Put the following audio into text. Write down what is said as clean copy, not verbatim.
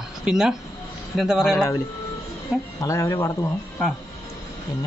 പിന്നെന്താ പറയുക? നാളെ രാവിലെ പാടത്ത് പോകണം. ആ. പിന്നെ.